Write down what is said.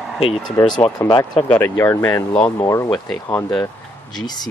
Hey YouTubers, welcome back. I've got a Yardman lawnmower with a Honda GC